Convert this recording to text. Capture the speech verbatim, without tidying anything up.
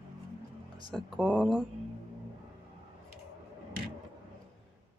Passa cola.